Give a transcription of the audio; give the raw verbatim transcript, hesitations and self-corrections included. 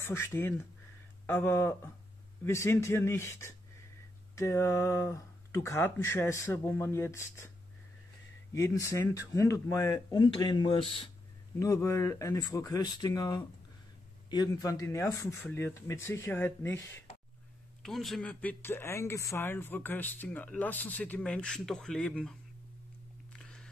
Verstehen, aber wir sind hier nicht der Dukatenscheißer, wo man jetzt jeden Cent hundertmal umdrehen muss, nur weil eine Frau Köstinger irgendwann die Nerven verliert. Mit Sicherheit nicht. Tun Sie mir bitte einen Gefallen, Frau Köstinger, lassen Sie die Menschen doch leben.